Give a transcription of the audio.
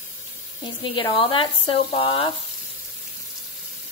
He's gonna get all that soap off.